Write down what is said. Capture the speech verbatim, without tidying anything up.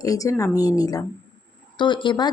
এই যে নামিয়ে নিলাম। তো এবার।